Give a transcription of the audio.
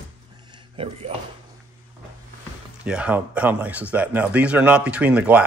There we go. Yeah, how nice is that? Now, these are not between the glass.